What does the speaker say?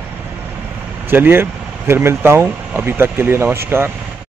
चलिए फिर मिलता हूँ, अभी तक के लिए नमस्कार।